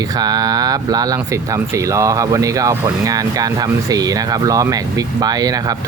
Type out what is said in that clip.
ครับร้านรังสิตทำสีล้อครับ วันนี้ก็เอาผลงานการทำสีนะครับล้อแม็กบิ๊กไบค์นะครับ